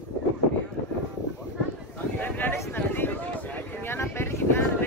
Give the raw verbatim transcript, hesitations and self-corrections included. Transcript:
Πρέπει να είναι συνακτή. Η μια να παίρνει και η μια να.